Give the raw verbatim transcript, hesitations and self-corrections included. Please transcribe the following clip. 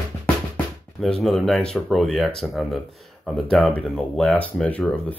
And there's another nine-stroke row of the accent on the on the downbeat in the last measure of the